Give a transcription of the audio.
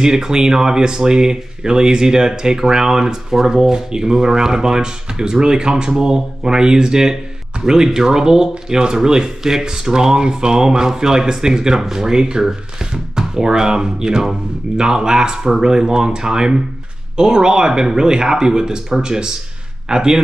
Easy to clean, obviously, really easy to take around. It's portable. You can move it around a bunch. It was really comfortable when I used it. Really durable. You know, it's a really thick, strong foam. I don't feel like this thing's gonna break or you know, not last for a really long time. Overall, I've been really happy with this purchase. At the end